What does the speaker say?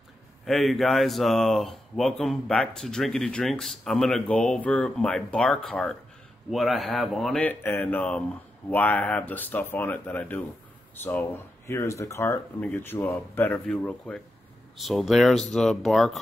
Hey you guys, welcome back to Drinkity Drinks. I'm gonna go over my bar cart, what I have on it, and why I have the stuff on it that I do. So here is the cart. Let me get you a better view real quick. So there's the bar